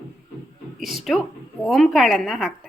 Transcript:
ಇಷ್ಟು ಓಂ ಕಾಳನ್ನು ಹಾಕ್ತಾ.